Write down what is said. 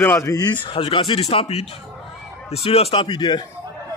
Them has been eased. As you can see, the stampede, the serious stampede there.